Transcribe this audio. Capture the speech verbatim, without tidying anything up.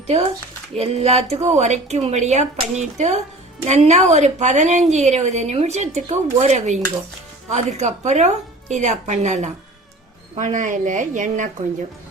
எல்லாத்துக்கும் உரைக்கும்படியாக பண்ணிட்டு நல்லா ஒரு பதினஞ்சு இருபது நிமிஷத்துக்கு ஊற வைங்கோ. அதுக்கப்புறம் இதை பண்ணலாம். பனாயில் எண்ணெய் கொஞ்சம்.